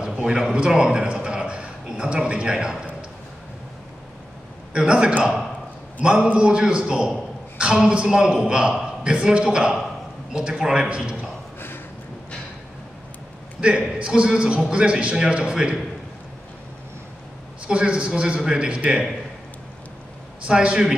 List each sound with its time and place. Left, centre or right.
0.0 s a man's voice: centre
4.7 s a man's voice: centre
13.6 s a man's voice: centre
17.6 s a man's voice: centre
20.4 s a man's voice: centre